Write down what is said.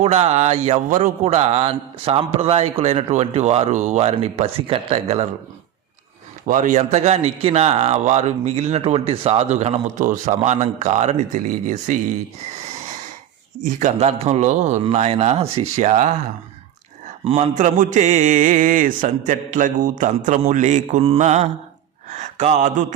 కూడా ఎవ్వరూ కూడా సాంప్రదాయకులైనటువంటి వారు వారిని పసికట్టగలరు. వారు ఎంతగా నెక్కినా వారు మిగిలినటువంటి సాధుగణముతో సమానం కారని తెలియజేసి ఈ కందార్థంలో నాయన శిష్య, మంత్రము చే సంతెట్లగు తంత్రము లేకున్నా కాదు.